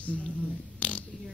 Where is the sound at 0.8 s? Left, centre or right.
Left.